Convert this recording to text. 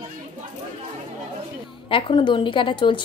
এখনও দণ্ডি কাটা চলছে।